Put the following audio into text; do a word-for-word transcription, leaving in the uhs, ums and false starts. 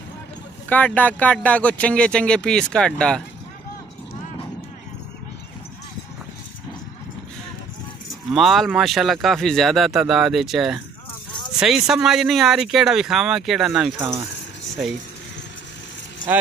काडा काडा को चंगे चंगे पीस काडा। माल माशाल्लाह काफ़ी ज़्यादा तादाद है। सही समझ नहीं आ रही केड़ा विखावां केड़ा ना विखावां। सही।